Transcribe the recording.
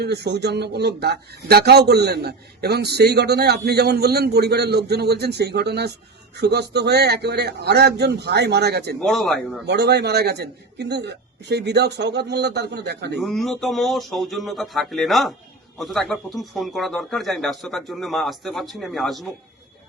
সৌজন্যমূলক দেখাও করলেন না। এবং সেই ঘটনায় আপনি যেমন বললেন, পরিবারের লোকজন বলছেন সেই ঘটনা সুগস্ত হয়ে একেবারে আরো একজন ভাই মারা গেছেন, বড় ভাই ওনার। বড় ভাই মারা গেছেন, কিন্তু সেই বিধায়ক শওকত মোল্লা তার কোনো দেখা নেই। ন্যূনতম সৌজন্যতা থাকলে না অন্তত একবার প্রথম ফোন করা দরকার যে আমি ব্যস্ততার জন্য মা আসতে পারছি না, আমি আসবো।